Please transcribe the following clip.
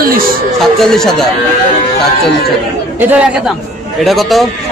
47,000। 47,000। এটা একই দাম। এটা কত?